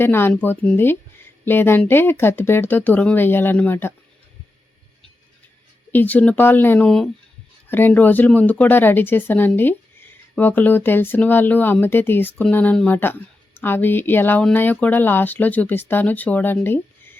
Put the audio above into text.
నానిపోతుంది. లేదంటే కత్తిపేటతో తురుము వేయాలన్నమాట. ఈ జున్నుపాలు నేను 2 రోజుల ముందు కూడా రెడీ చేశానండి. ఒకరు తెలిసిన వాళ్ళు అమ్మితే తీసుకున్నాను అనమాట. అవి ఎలా ఉన్నాయో కూడా లాస్ట్లో చూపిస్తాను చూడండి.